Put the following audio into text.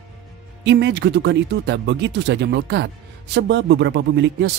Image kutukan itu tak begitu saja melekat, sebab beberapa pemiliknya.